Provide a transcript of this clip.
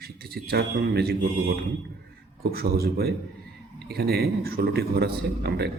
শিখতেছি চার ক্রমে ম্যাজিক বর্গ গঠন খুব সহজ উপায়ে। এখানে 16টি ঘর আছে, আমরা একটা